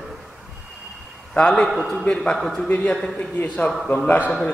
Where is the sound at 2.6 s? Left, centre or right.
Left.